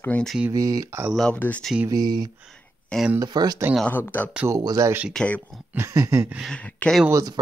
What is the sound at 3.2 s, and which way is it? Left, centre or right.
Speech, right.